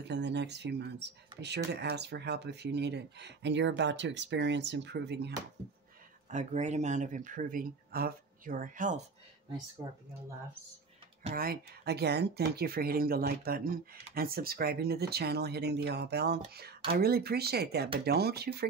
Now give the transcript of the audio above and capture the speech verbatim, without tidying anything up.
Within the next few months. Be sure to ask for help if you need it. And you're about to experience improving health. A great amount of improving of your health, my Scorpio loves. All right. Again, thank you for hitting the like button and subscribing to the channel, hitting the all bell. I really appreciate that, but don't you forget.